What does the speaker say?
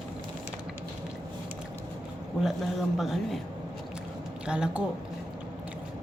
Wala talagang pag ano eh. Kala ko.